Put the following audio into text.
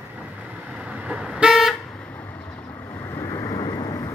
(no speech)